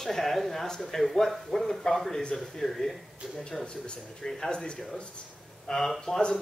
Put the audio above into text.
Ahead and ask, okay, what are the properties of a theory with internal supersymmetry? It has these ghosts.